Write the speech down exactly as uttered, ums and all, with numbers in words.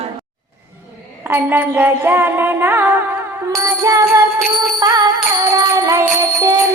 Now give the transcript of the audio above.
अन गजानना, माझ्यावर कृपा करा न येते.